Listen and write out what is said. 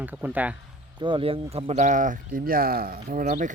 ครับคุณตา ก็เลี้ยงธรรมดากินหญ้าธรรมดาไม่